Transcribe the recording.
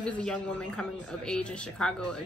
Is a young woman coming of age in Chicago.